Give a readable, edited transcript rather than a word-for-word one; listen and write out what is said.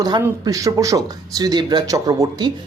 প্রধান পৃষ্ঠপোষক শ্রী দেবরাজ চক্রবর্তী।